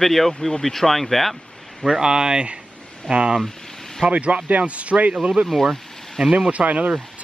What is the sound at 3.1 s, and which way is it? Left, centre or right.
Speech, right.